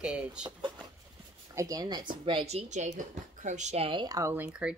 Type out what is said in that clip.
Again, that's Reggie, J Hook Crochet. I'll link her